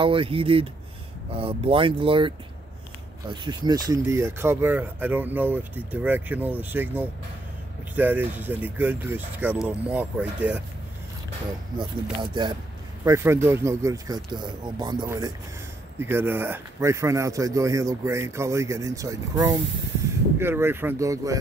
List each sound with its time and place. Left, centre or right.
0.0 s speech: right; by 10.6 s centre
11.8 s speech: centre